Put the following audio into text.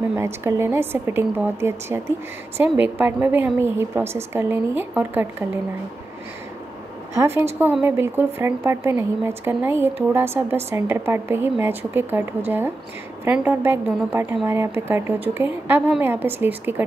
Match कर लेना है, इससे फिटिंग बहुत ही अच्छी आती। Same back part में भी हमें यही प्रोसेस कर लेनी है और कट कर लेना है। हाफ इंच को हमें बिल्कुल फ्रंट पार्ट पे नहीं मैच करना है, ये थोड़ा सा बस सेंटर पार्ट पे ही मैच होके कट हो जाएगा। फ्रंट और बैक दोनों पार्ट हमारे यहाँ पे कट हो चुके हैं। अब हम यहाँ पे स्लीव्स की।